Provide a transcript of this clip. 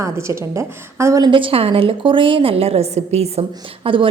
സാധിച്ചിട്ടുണ്ട്. അതുപോലെ എന്റെ ചാനലിൽ കുറേ നല്ല റെസിപ്പീസും അതുപോലെ.